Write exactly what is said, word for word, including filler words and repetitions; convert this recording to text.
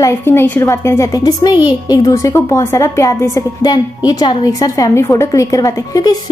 Life की नई शुरुआत करना चाहते हैं, जिसमें ये एक दूसरे को बहुत सारा प्यार दे सके। Then ये चारों एक साथ family photo click करवाते हैं, क्योंकि।